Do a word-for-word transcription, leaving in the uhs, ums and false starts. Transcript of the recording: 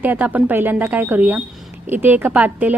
ते आता आपण पहिल्यांदा काय करूया, इथे एका पातेल्यामध्ये.